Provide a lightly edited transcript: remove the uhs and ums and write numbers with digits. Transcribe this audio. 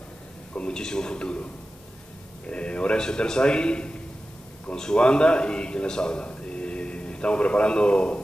Con muchísimo futuro. Horacio Terzaghi con su banda y quien les habla. Estamos preparando.